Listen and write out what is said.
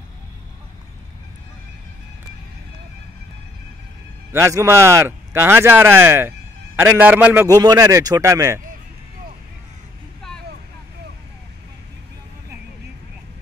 राजकुमार कहाँ जा रहा है? अरे नॉर्मल में घूमो ना रे, छोटा में।